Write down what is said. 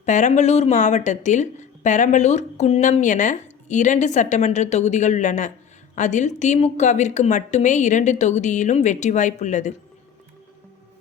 பெரம்பலூர் மாவட்டத்தில் பெரம்பலூர், குன்னம் என இரண்டு சட்டமன்ற தொகுதிகள் உள்ளன. அதில் தி.மு.க.விற்கு மட்டுமே இரண்டு தொகுதியிலும் வெற்றி வாய்ப்புள்ளது.